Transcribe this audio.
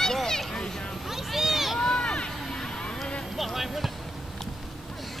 Come on, Ryan, win it.